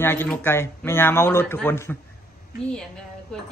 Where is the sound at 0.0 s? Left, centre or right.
Centre.